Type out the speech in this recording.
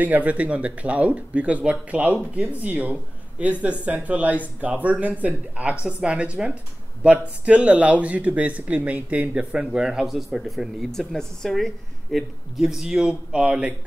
Everything on the cloud, because what cloud gives you is the centralized governance and access management, but still allows you to basically maintain different warehouses for different needs if necessary. It gives you like